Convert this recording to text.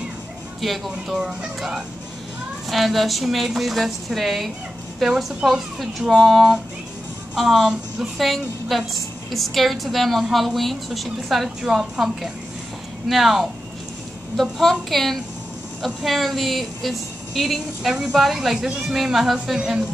Diego and Dora, oh my god. And she made me this today. They were supposed to draw the thing that's is scary to them on Halloween, so she decided to draw a pumpkin. Now, the pumpkin apparently is eating everybody. Like, this is me and my husband in the